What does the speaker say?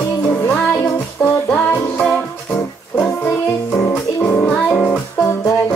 И не знаю, что дальше. Просто есть и не знаю, что дальше.